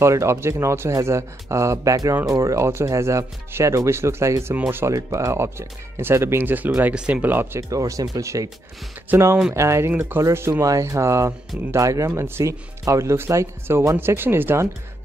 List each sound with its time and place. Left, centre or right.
0.0 s speech: right
4.8 s speech: right
7.7 s speech: right
9.1 s speech: right
9.5 s speech: right
10.1 s speech: right
10.6 s speech: right
13.9 s speech: right